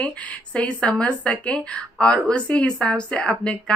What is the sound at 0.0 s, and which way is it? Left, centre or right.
Speech, centre.